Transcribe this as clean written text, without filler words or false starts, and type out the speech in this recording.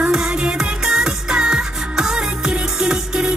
하게 될 거니까 우리끼리 끼리끼리.